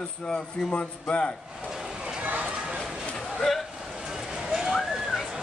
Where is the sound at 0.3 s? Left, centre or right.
Left.